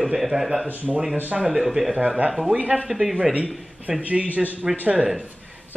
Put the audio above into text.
Bit about that this morning and sung a little bit about that, but we have to be ready for Jesus' return.